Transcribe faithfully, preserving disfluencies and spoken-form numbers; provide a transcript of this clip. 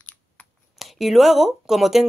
Y luego, como tengo